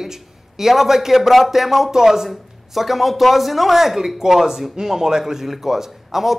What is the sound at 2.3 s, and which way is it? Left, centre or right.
A man's voice, centre.